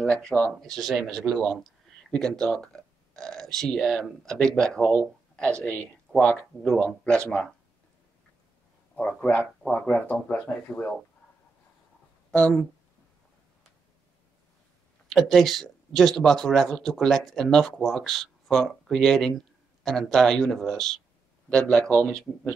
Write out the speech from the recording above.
Electron is the same as a gluon. We can see a big black hole as a quark gluon plasma, or a quark graviton plasma, if you will. It takes just about forever to collect enough quarks for creating an entire universe. That black hole must